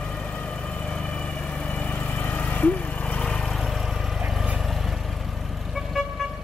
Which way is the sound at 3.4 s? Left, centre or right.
Centre.